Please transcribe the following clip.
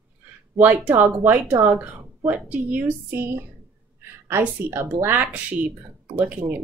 White dog, white dog, what do you see? I see a black sheep looking at